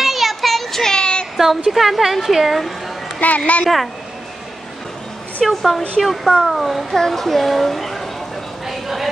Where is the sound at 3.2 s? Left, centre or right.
Left.